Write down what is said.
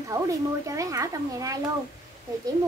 Thủ đi mua cho bé Thảo trong ngày nay luôn. Thì chỉ mua.